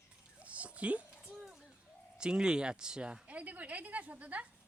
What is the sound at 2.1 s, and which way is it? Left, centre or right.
Speech, centre.